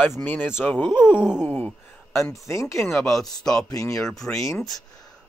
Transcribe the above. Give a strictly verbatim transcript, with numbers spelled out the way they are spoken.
Five minutes of, ooh, I'm thinking about stopping your print.